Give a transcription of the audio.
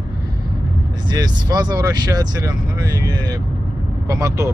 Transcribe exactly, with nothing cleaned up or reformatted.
Здесь с фазовращателем, ну и по мотору.